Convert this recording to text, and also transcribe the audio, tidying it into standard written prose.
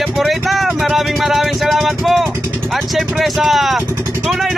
Purita, maraming maraming salamat po. At siyempre sa tunay